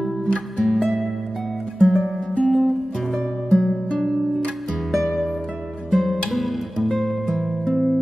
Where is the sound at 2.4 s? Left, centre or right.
Left.